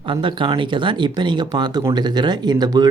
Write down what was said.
அந்த காணிக்கை தான் இப்போ நீங்கள் பார்த்து கொண்டிருக்கிற இந்த வீடு.